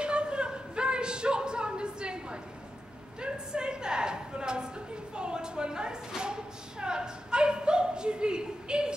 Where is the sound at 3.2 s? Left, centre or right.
Right.